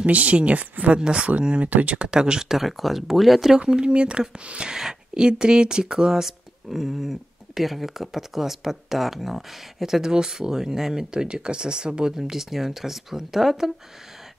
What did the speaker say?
Смещение в однослойную методику, также второй класс более 3 мм. И третий класс, первый подкласс под Тарноу. Это двуслойная методика со свободным десневым трансплантатом.